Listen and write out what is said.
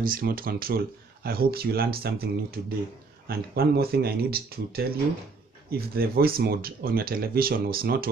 This remote control. I hope you learned something new today. And one more thing I need to tell you, if the voice mode on your television was not